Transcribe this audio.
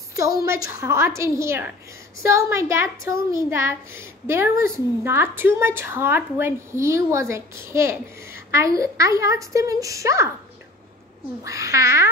So much hot in here. So my dad told me that there was not too much hot when he was a kid. I asked him in shock, how?